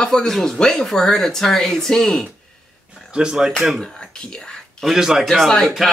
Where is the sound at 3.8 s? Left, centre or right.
Centre.